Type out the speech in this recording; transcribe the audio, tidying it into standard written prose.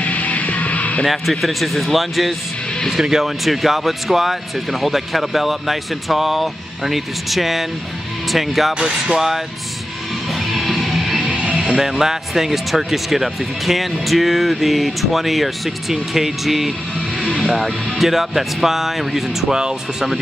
And after he finishes his lunges, he's gonna go into goblet squat. So he's gonna hold that kettlebell up nice and tall underneath his chin, 10 goblet squats. And then last thing is Turkish get-ups. If you can't do the 20 or 16 kg get up, that's fine. We're using 12s for some of